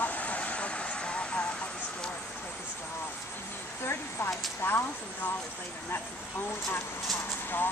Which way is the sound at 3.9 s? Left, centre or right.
Left.